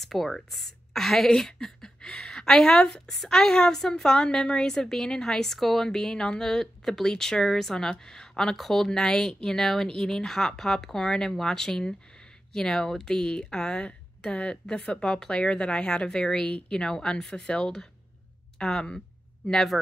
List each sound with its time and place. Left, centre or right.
0.0 s a woman's voice: centre